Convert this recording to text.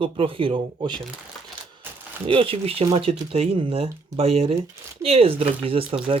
GoPro Hero 8. No i oczywiście macie tutaj inne bajery. Nie jest drogi zestaw za